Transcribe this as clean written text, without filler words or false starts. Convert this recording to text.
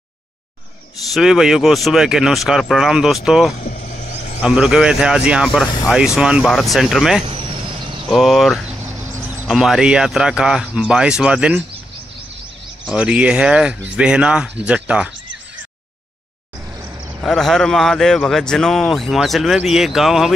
सभी भाइयों को सुबह के नमस्कार प्रणाम। दोस्तों हम रुके हुए थे आज यहाँ पर आयुष्मान भारत सेंटर में और हमारी यात्रा का 22वां दिन और ये है वेहना जट्टा। हर हर महादेव भगत जनों, हिमाचल में भी एक गांव है।